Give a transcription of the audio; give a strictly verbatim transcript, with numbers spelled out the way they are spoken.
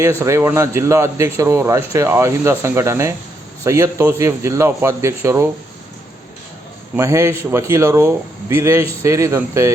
S Revanna ಜಿಲ್ಲಾ ಅಧ್ಯಕ್ಷರು, ರಾಷ್ಟ್ರೀಯ ಅಹಿಂದ ಸಂಘಟನೆ, ಸೈಯದ್ ತೌಸೀಫ್ ಜಿಲ್ಲಾ ಉಪಾಧ್ಯಕ್ಷರು, ಮಹೇಶ್ ವಕೀಲರು, ಬೀರೇಶ್ ಸೇರಿದಂತೆ.